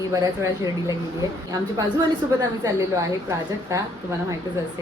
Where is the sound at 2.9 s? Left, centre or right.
Centre.